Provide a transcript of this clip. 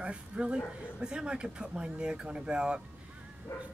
With him I could put my nick on about